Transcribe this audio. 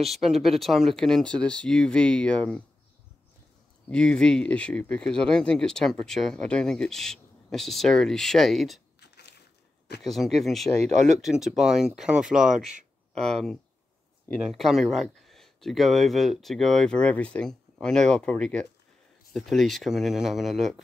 Spend a bit of time looking into this UV issue, because I don't think it's temperature. I don't think it's necessarily shade, because I'm giving shade. I looked into buying camouflage, you know, Camirag to go over everything. I know I'll probably get the police coming in and having a look.